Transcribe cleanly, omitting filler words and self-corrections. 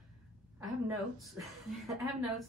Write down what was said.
I have notes. I have notes.